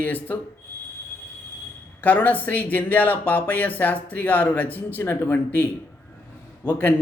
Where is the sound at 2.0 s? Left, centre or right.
Left.